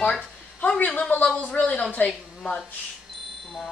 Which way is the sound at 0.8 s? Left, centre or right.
Left.